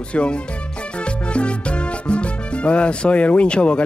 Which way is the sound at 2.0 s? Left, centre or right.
Left.